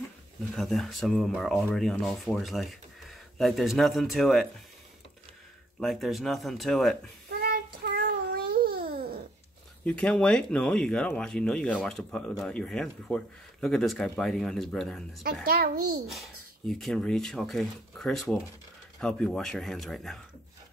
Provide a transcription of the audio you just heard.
Look how some of them are already on all fours, like there's nothing to it. Like there's nothing to it. But I can't wait. You can't wait? No, you gotta wash. You know you gotta wash your hands before. Look at this guy biting on his brother on his back. I can't reach. You can reach? Okay, Chris will help you wash your hands right now.